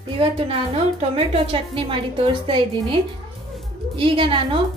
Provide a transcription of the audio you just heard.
ಇವತ್ತು ನಾನು ಟೊಮೆಟೊ ಚಟ್ನಿ ಮಾಡಿ ತೋರಿಸ್ತಾ ಇದ್ದೀನಿ. ಈಗ ನಾನು